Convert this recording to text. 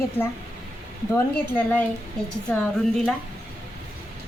घेतला, 2 घेतलेला आहे याची रुंदीला.